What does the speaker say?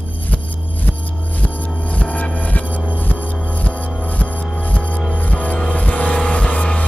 (no speech)